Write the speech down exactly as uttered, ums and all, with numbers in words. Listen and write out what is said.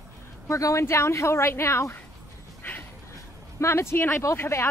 We're going downhill right now. Mama T and I both have